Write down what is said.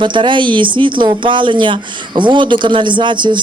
Батареї, світло, опалення, воду, каналізацію.